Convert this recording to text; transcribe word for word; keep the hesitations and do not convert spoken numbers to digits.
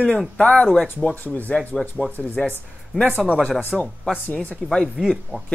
Brilhantar o Xbox Series X, o Xbox Series S nessa nova geração? Paciência que vai vir, ok?